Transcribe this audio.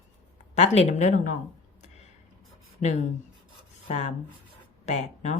ตัดเล่นนำเด้อน้องๆ 138 เนาะ